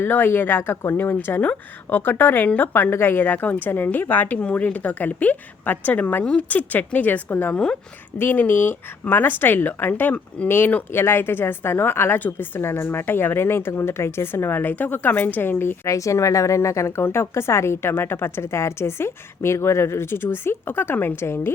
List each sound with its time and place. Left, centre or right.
0.0 s a woman's voice: left
7.5 s speech: centre
8.2 s a woman's voice: left
10.9 s a woman's voice: left
15.9 s a woman's voice: left